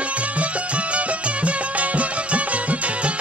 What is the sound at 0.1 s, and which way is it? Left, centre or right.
Music, right.